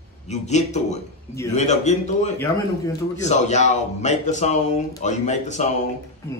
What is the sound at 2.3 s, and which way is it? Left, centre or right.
Speech, centre.